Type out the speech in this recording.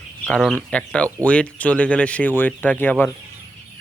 কারণ একটা ওয়েট চলে গেলে সেই ওয়েটটাকে আবার।